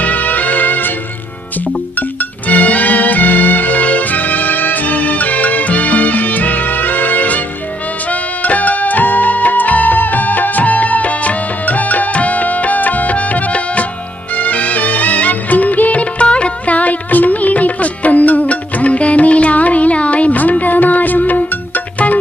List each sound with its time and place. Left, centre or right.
0.0 s music: left
2.5 s music: left
14.3 s music of bollywood: left
21.9 s music: left